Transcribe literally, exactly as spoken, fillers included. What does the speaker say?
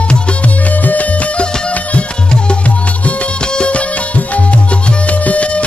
(no speech)